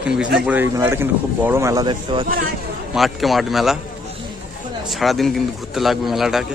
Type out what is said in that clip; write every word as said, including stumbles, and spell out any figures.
বিষ্ণুপুরের এই মেলাটা কিন্তু খুব বড় মেলা দেখতে পাচ্ছি, মাঠকে মাঠ মেলা। সারাদিন কিন্তু ঘুরতে লাগবে মেলাটাকে।